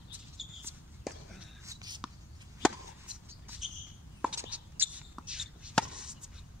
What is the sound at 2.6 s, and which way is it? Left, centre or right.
Chop, centre.